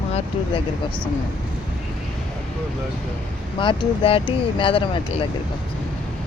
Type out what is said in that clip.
మార్టూరు దగ్గరికి వస్తున్నాం. మార్టూరు దాటి మేదరమెట్ల దగ్గరికి వస్తున్నాం.